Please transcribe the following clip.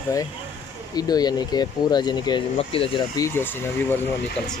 پئے۔ ایݙو یعنی کہ پورا یعنی کہ مکی دا جیڑھا بیج ہوسی نا ویورز، او نکلسی۔